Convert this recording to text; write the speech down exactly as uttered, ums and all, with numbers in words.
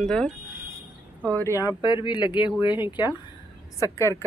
अंदर। और यहाँ पर भी लगे हुए हैं क्या शक्कर का।